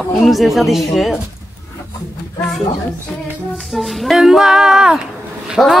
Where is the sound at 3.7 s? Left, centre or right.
Centre.